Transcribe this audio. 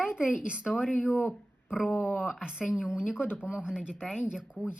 Знаєте історію про Assegno Unico, допомогу на дітей, яку